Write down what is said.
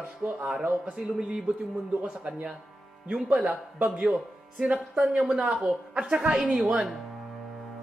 Ko araw kasi lumilibot yung mundo ko sa kanya. Yung pala, bagyo. Sinaktan niya muna ako at saka iniwan.